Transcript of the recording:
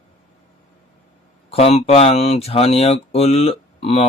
খম্পাং ঝনিয়ক উল।